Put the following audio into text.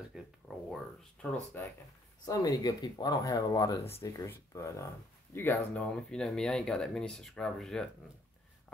Good Wars, Turtle Stacking. So many good people. I don't have a lot of the stickers, but you guys know them. If you know me, I ain't got that many subscribers yet. And